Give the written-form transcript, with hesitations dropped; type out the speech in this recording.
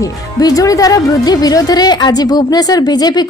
ବିଜୁଳି ଦର ବୃଦ୍ଧି ବିରୋଧରେ ଆଜି ଭୁବନେଶ୍ୱର ବିଜେପି।